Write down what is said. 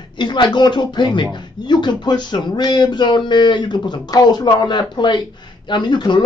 It's like going to a picnic. You can put some ribs on there. You can put some coleslaw on that plate. I mean, you can.